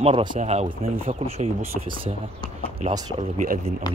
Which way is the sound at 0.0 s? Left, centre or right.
Centre.